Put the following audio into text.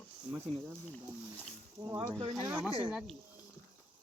Machine machine નાખી.